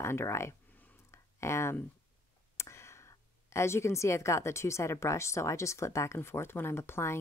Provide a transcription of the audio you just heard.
Undereye. As you can see, I've got the two-sided brush, so I just flip back and forth when I'm applying.